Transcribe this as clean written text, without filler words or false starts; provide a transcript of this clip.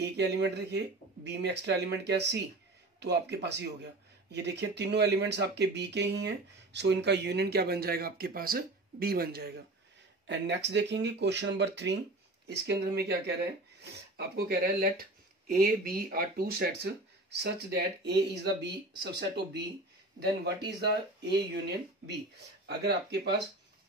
ए के एलिमेंट देखिए, बी में एक्स्ट्रा एलिमेंट क्या है सी, तो आपके पास ही हो गया। ये देखिए तीनों एलिमेंट्स आपके बी के ही हैं, सो इनका यूनियन क्या बन जाएगा आपके पास, बी बन जाएगा। एंड नेक्स्ट देखेंगे क्वेश्चन नंबर 3, इसके अंदर हमें क्या कह रहा है, आपको कह रहा है let A B are two sets such that A is the B subset of B, then what is the A union B। अगर आपके पास